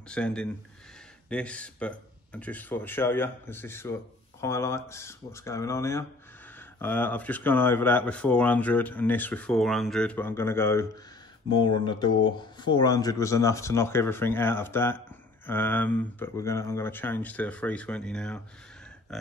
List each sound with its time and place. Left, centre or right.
0.1 s speech: centre